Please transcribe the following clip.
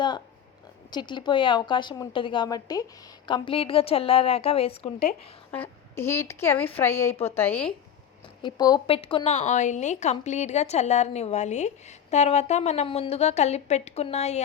చిట్లిపోయే అవకాశం ఉంటుంది కాబట్టి కంప్లీట్గా చల్లారాక వేసుకుంటే హీట్కి అవి ఫ్రై అయిపోతాయి. ఈ పోపు పెట్టుకున్న ఆయిల్ని కంప్లీట్గా చల్లారనివ్వాలి. తర్వాత మనం ముందుగా కలిపి పెట్టుకున్న ఈ